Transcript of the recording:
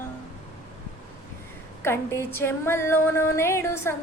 కంటి చెమ్మల్లోనూ నేడు.